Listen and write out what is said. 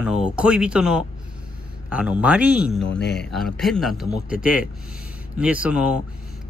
恋人の、マリーンのね、ペンダント持ってて、で、その、